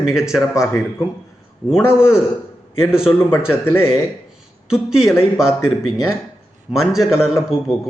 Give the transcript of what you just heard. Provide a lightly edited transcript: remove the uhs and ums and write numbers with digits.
மிகச் சிறப்பாக இருக்கும். உணவு என்று சொல்லும் பட்சத்திலே துத்தி இலை பார்த்திருப்பீங்க, மஞ்சள் கலரில் பூ பூக்கும்.